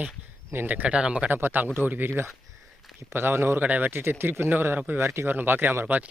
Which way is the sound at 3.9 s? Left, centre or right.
Right.